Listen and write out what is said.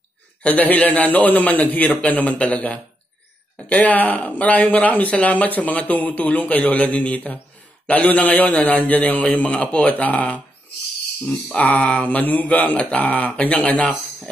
Sa dahilan na noon naman naghirap ka naman talaga. At kaya maraming maraming salamat sa mga tumutulong kay Lola Nenita. Lalo na ngayon na nandiyan yung kanyang mga apo at manugang at kanyang anak.